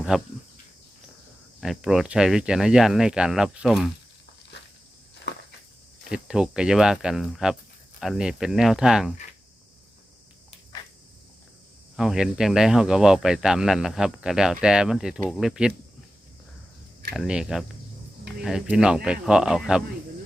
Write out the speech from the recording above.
ครับ ให้โปรดใช้วิจารณญาณในการรับชม ผิดถูกก็อย่าว่ากันครับ อันนี้เป็นแนวทาง เฮาเห็นจังไดเฮาก็เว้าไปตามนั้นนะครับก็แล้วแต่มันสิถูกหรือผิด อันนี้ครับ ให้พี่น้องไปเคาะเอาครับ